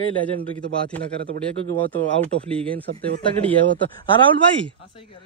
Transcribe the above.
Legendary की तो बात ही ना करे तो बढ़िया, क्योंकि वो तो out of league है इन सब, वो तगड़ी है वो तो। हाँ राहुल भाई।